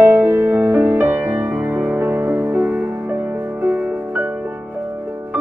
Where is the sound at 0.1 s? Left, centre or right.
Right.